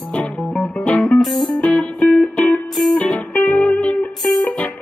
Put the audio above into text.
(no speech)